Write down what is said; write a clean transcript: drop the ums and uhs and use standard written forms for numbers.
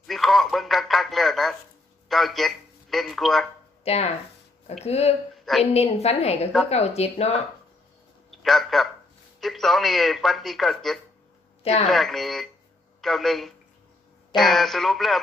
วิเคราะห์เบิ่งคักๆแล้วนะ97เด่นกว่า จ้าก็คือเน้นๆฟันให้ก็คือ97เนาะ ครับครับ12นี่ฟันที่97 จ้า คลิปแรกนี่91 จ้า แต่สรุปแล้ว